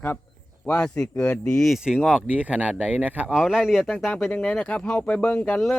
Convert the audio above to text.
ครับ ว่าสิเกิดดีสิงอกดีขนาดไหนนะครับ เอารายละเอียดต่างๆเป็นยังไงนะครับเฮาไปเบิ่งกันเลย